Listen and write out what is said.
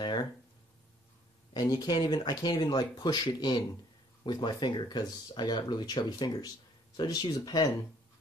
There. And you can't even, I can't even like push it in with my finger because I got really chubby fingers. So I just use a pen.